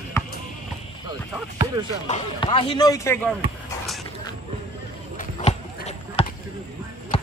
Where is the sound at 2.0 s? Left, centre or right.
Centre.